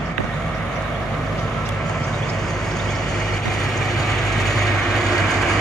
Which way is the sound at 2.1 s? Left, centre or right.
Centre.